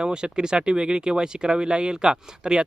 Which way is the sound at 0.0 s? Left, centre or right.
Right.